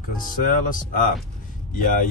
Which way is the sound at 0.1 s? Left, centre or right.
Left.